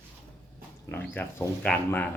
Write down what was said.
หลังจากสงกรานต์มา